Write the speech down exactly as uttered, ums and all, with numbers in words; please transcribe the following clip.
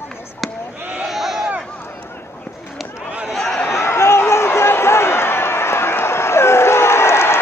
On this,